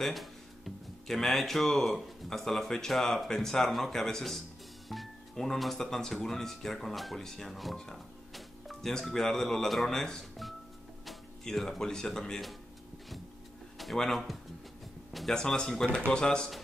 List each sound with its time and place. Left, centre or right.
0.0 s speech: centre
13.7 s speech: centre
15.3 s speech: centre